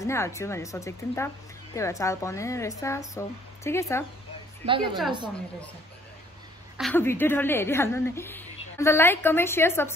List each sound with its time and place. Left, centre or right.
0.0 s a woman's voice: centre
4.6 s a woman's voice: right
6.8 s a woman's voice: centre